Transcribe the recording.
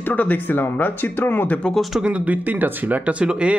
চিত্রটা দেখছিলাম আমরা, চিত্রের মধ্যে প্রকোষ্ঠ কিন্তু দুই তিনটা ছিল, একটা ছিল এ,